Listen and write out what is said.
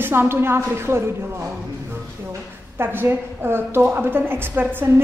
Nám to nějak rychle dodělal. Jo. Takže to, aby ten expert se